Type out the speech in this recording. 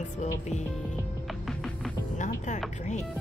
Will be not that great.